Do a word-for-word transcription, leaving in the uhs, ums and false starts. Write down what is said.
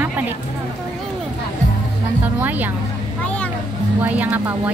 Apa, Dek? Nonton ini. Nonton wayang. Wayang. Wayang apa?